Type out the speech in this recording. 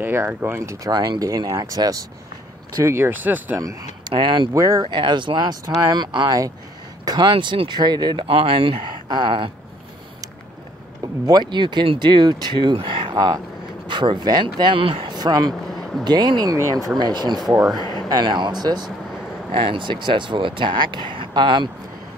They are going to try and gain access to your system. And whereas last time I concentrated on what you can do to prevent them from gaining the information for analysis and successful attack,